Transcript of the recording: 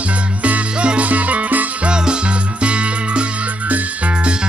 Toma, toma.